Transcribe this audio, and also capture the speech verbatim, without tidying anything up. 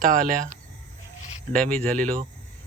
आल्या डॅमेज झालेलो.